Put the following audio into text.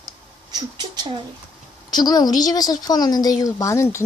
죽죠, 차라리. 죽으면 우리 집에서 스폰하는데 요 많은 눈.